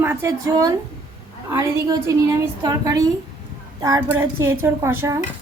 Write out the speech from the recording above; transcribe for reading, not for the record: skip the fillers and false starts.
মাছের ঝোল, আর এদিকে হচ্ছে নিরামিষ তরকারি, তারপরে হচ্ছে এঁচোড় কষা।